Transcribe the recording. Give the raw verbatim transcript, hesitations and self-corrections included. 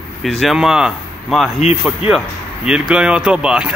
Fizemos uma, uma rifa aqui, ó. E ele ganhou a tobata.